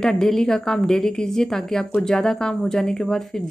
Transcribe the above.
Daily का काम daily कीजिए ताकि आपको ज़्यादा काम हो जाने के बाद फिर।